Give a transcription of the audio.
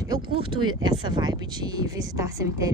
Eu curto essa vibe de visitar cemitério.